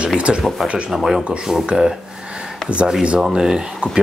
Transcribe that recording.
Jeżeli chcesz popatrzeć na moją koszulkę z Arizony,